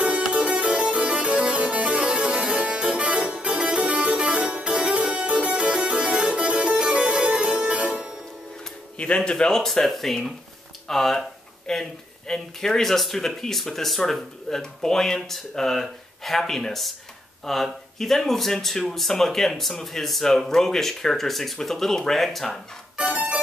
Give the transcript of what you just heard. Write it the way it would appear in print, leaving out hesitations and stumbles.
He then develops that theme and carries us through the piece with this sort of buoyant happiness. He then moves into some of his roguish characteristics with a little ragtime.